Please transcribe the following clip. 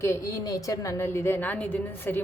ಈ ನೇಚರ್ ನನ್ನಲ್ಲಿದೆ, ನಾನು ಇದನ್ನು ಸರಿ.